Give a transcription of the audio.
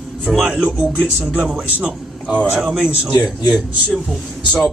It might look all glitz and glamour, but it's not. All right. You know what I mean? So yeah. Simple. So.